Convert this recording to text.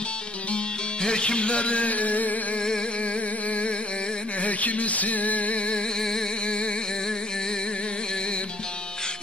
Hekimlerin hekimisin.